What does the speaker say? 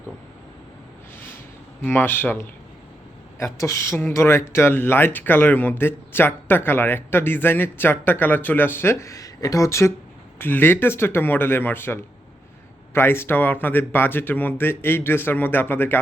Martial, এত সুন্দর একটা লাইট কালারের মধ্যে চারটা কালার, একটা ডিজাইনের চারটা কালার চলে আসছে। এটা হচ্ছে লেটেস্ট একটা মডেলের মার্শাল। প্রাইসটাও আপনাদের বাজেটের মধ্যে। এই ড্রেসটার মধ্যে আপনাদেরকে।